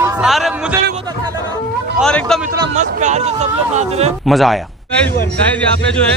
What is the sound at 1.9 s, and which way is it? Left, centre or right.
Speech, centre.